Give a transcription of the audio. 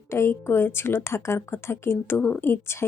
এটাই করেছিল থাকার কথা, কিন্তু ইচ্ছা।